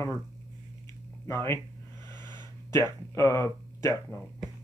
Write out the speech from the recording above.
Number 9, Death Note.